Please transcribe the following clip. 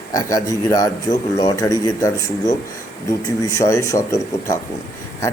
একাধিক রাজযোগ, লটারি জেতার সুযোগ, দুটি বিষয়ে সতর্ক থাকুন। হ্যাঁ।